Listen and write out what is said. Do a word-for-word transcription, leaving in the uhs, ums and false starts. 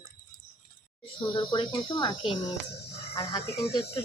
সুন্দর করে কিন্তু মাখিয়ে নিয়েছি, আর হাতে কিন্তু একটু।